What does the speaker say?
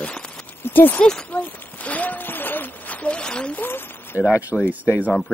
Does this, like, really, like, stay on there? It actually stays on pretty.